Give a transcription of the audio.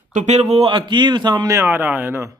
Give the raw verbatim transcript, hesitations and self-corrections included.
तो फिर वो अकील सामने आ रहा है ना।